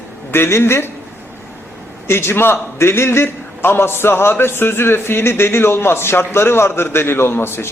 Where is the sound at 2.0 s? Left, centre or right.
Left.